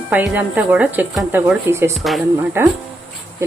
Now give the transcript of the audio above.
పైదంతా కూడా చెక్కు అంతా కూడా తీసేసుకోవాలన్నమాట.